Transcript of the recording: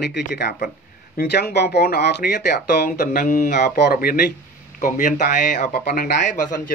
នេះគឺជាការពិត។ អញ្ចឹងបងប្អូនទាំងអស់គ្នា តាក់ទងទៅនឹងព័ត៌មាននេះក៏មានតែប៉ុណ្្នឹងដែរ បើសិនជា